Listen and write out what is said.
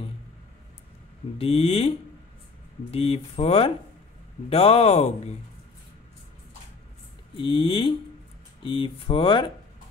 D, D for dog. E, E for